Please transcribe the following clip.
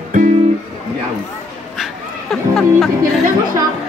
Miaou. Merci, c'était la Dame au chat.